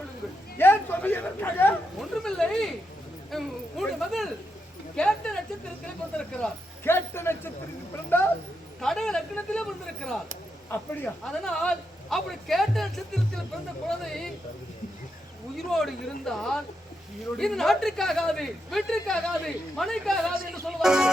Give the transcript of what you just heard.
ஏன் சுவாமி, எதற்காக? ஒன்றுமில்லை, உன்னுடைய மகள் கேட்ட நட்சத்திரத்திலே பிறந்திருக்கிறார். கேட்ட நட்சத்திரத்தில் பிறந்தால்? கடக லக்னத்திலே பிறந்திருக்கிறார். அப்படியா? அதனால் அப்படி கேட்ட நட்சத்திரத்தில் பிறந்த குழந்தை உயிரோடு இருந்தால் இது நாட்டுக்காகாது, வீட்டுக்காகாது, மனைக்காகாது என்று சொல்வார்கள்.